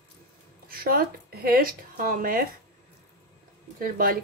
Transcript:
Շատ հեշտ, համեղ, ձեր բալիկները։